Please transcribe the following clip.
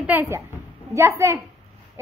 Penitencia. Ya sé.